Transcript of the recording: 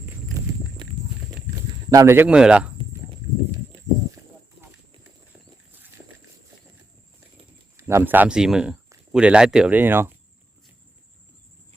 ดำได้จักมือละ ดำ3-4 มือผู้ได้หลายเติบได้นี่เนาะ